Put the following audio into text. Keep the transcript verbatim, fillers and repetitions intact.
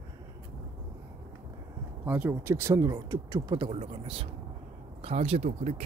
아주 직선으로 쭉쭉 뻗어 올라가면서 가지도 그렇게.